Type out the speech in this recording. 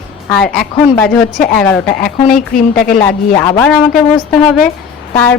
আর এখন বাজে হচ্ছে 11টা। এখন এই ক্রিমটাকে লাগিয়ে আবার আমাকে বসতে হবে। তার।